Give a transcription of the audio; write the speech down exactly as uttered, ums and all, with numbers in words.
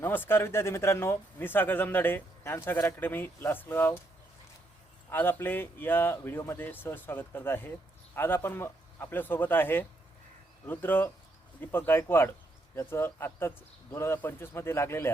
नमस्कार विद्यार्थी मित्रांनो, मी सागर जमदाडे, ज्ञानसागर अकॅडमी, लासलगाव. आज आपले या व्हिडिओमध्ये सर स्वागत करत आहे. आज आपण म- आपल्यासोबत आहे रुद्र दीपक गायकवाड, याचं आत्ताच दोन हजार पंचवीसमध्ये लागलेल्या.